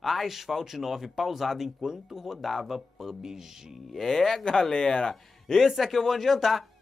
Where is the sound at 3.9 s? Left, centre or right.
Centre.